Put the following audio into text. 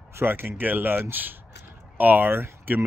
so I can get lunch or give me.